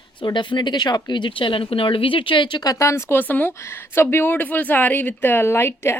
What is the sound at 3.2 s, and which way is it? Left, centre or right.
Speech, left.